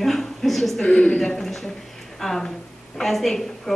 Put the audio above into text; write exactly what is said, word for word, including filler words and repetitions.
It's just the FEMA definition. Um, as they go.